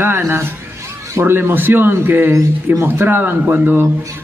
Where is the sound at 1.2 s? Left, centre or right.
Right.